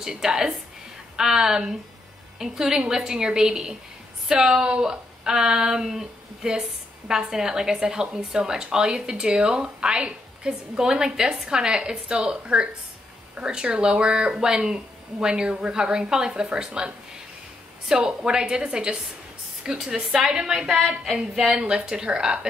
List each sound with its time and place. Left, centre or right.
0.0 s a woman's voice: centre